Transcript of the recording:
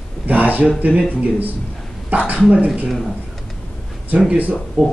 라지어 때문에 붕괴됐습니다. 딱 한마디로 결론하더라고요. 저는 그래서.